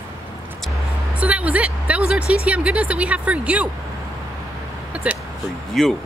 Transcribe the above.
So that was it. That was our TTM goodness that we have for you. That's it. For you.